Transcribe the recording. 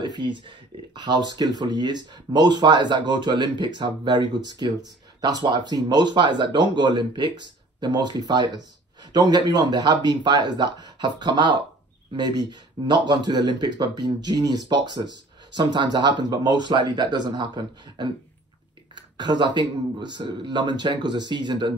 If he's how skillful he is. Most fighters that go to Olympics have very good skills. That's what I've seen. Most fighters that don't go Olympics, they're mostly fighters. Don't get me wrong, there have been fighters that have come out, maybe not gone to the Olympics, but been genius boxers. Sometimes that happens, but most likely that doesn't happen. And because I think Lomachenko's a seasoned and